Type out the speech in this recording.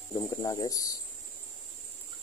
Belum kena guys.